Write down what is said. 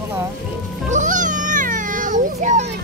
Wow!